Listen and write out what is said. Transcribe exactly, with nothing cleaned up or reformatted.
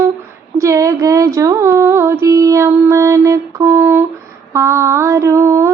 Jegajothi அம்மனுக்கும் Arur.